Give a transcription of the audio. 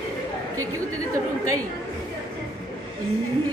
結局手で取るんかい。